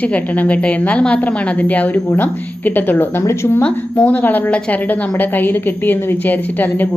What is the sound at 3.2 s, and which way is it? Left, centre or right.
Speech, left.